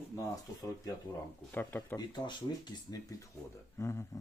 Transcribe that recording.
На 145 рамку. І та швидкість не підходить.